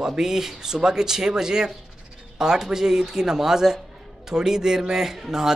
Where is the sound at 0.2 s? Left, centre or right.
Centre.